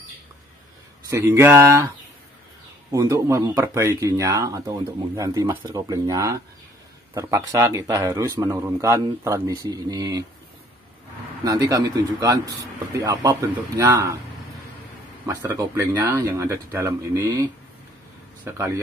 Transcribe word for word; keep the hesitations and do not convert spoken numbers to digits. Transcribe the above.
Sehingga untuk memperbaikinya atau untuk mengganti master koplingnya, terpaksa kita harus menurunkan transmisi ini. Nanti kami tunjukkan seperti apa bentuknya master koplingnya yang ada di dalam ini. Sekalian.